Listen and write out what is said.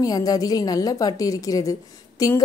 அந்தாதியில் நல்ல பாட்டு இருக்கிறது. திங்கள்.